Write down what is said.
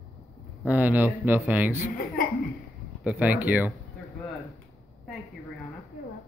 No, no thanks. But thank you. They're good. Thank you, Rihanna. You're welcome.